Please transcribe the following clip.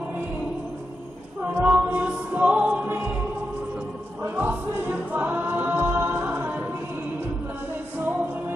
Me, from you scold me, but lost will you find me? But they told me.